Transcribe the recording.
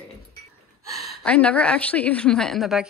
I never actually even went in the backyard.